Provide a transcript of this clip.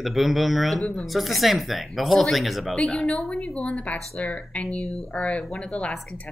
The Boom Boom Room? The Boom Boom Room, So it's the same thing. The whole thing is about that. But you know when you go on The Bachelor and you are one of the last contestants.